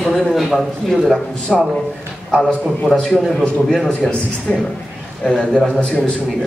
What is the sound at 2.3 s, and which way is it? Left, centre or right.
Speech, centre.